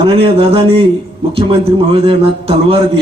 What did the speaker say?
माननीय दादांनी मुख्यमंत्री महोदयांना तलवार दिली.